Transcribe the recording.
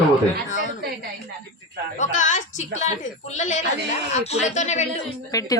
పోతాయి. ఒక చిక్ లాంటిది పుల్ల లేదా? ఆ పుల్లతోనే పెట్టు. పెట్టి.